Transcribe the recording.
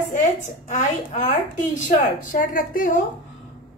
SHIRT shirt, shirt रखते हो?